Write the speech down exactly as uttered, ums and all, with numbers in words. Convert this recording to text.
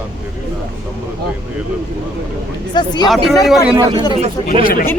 ಅಂತೇಳಿ ನಾನು ನಮ್ರತೆಯಿಂದ ಎಲ್ಲರೂ ಕೂಡ ಮನವಿ ಮಾಡ್ತೀನಿ. Sir, C M After your involvement.